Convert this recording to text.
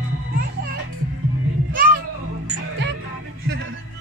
Kijk.